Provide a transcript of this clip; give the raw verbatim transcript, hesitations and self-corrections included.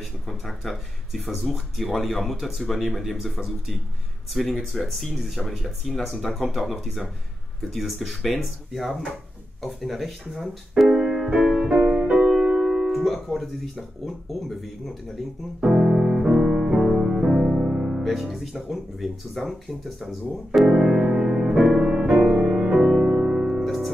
Kontakt hat. Sie versucht, die Rolle ihrer Mutter zu übernehmen, indem sie versucht, die Zwillinge zu erziehen, die sich aber nicht erziehen lassen. Und dann kommt da auch noch dieser, dieses Gespenst. Wir haben auf, in der rechten Hand Dur-Akkorde, die sich nach oben bewegen, und in der linken welche, die sich nach unten bewegen. Zusammen klingt das dann so. Das